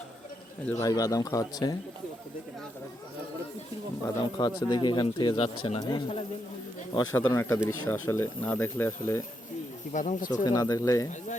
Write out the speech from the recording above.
এই যে ভাই বাদাম খাওয়াচ্ছে, বাদাম খাওয়াচ্ছে দেখে এখান থেকে যাচ্ছে না। হ্যাঁ, অসাধারণ একটা দৃশ্য আসলে, না দেখলে আসলে চোখে না দেখলে।